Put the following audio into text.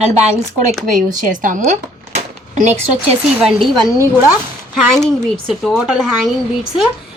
And bangles కూడా ఎక్కువ use చేస్తాము. నెక్స్ట్ వచ్చేసి ఇవండి. ఇవన్నీ కూడా hanging beads, total hanging beads.